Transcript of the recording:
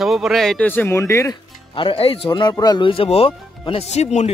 চাব পাৰে, এইটো হৈছে মন্দিৰ আৰু এই ঝৰ্ণাৰ পৰা লৈ যাব মানে শিৱ মন্দিৰ।